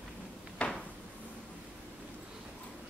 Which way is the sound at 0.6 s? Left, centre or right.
Left.